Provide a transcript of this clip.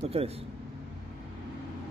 Look at this.